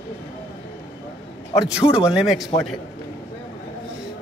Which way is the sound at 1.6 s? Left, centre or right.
Centre.